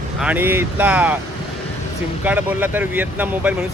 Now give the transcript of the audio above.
आणि इथला SIM card बोलला तर व्हिएतनाम मोबाईल म्हणून.